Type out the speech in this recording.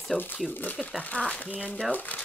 So cute. Look at the hot handle.